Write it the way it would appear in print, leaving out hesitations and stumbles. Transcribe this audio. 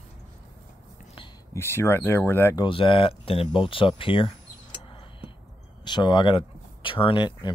You see right there where that goes at, then it bolts up here. So I gotta turn it and